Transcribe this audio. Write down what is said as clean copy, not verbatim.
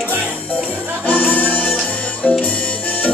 (no speech)